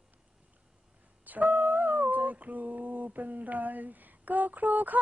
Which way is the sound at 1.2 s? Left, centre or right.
Right.